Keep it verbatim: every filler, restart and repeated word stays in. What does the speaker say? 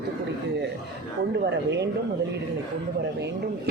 தூத்துக்குடிக்கு கொண்டு வர வேண்டும், முதலீடுகளை கொண்டு வர வேண்டும்.